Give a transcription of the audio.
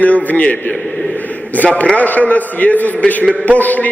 W niebie. Zaprasza nas Jezus, byśmy poszli.